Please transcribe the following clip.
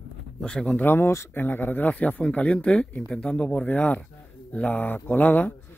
Nos encontramos en la carretera hacia Fuencaliente, intentando bordear la colada.